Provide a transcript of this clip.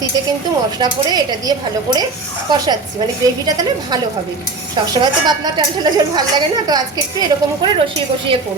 কিন্তু মশলা করে এটা দিয়ে ভালো করে কষাচ্ছি, মানে গ্রেভিটা তাহলে ভালো হবে। সবসময় তো পাতলা টালটালা ঝোল ভালো লাগে না, তো আজকে একটু এরকম করে রসিয়ে কষিয়ে করব।